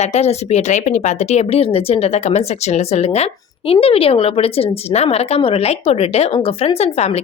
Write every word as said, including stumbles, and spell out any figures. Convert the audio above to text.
தட்டை ரெசிபியை ட்ரை பண்ணி பார்த்துட்டு எப்படி இருந்துச்சுன்றதை கமெண்ட் செக்ஷனில் சொல்லுங்கள். இந்த வீடியோ உங்களுக்கு பிடிச்சிருந்துச்சுன்னா மறக்காமல் ஒரு லைக் போட்டுட்டு உங்கள் friends and family.